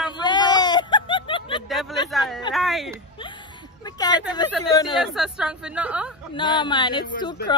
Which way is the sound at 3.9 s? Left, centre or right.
Centre.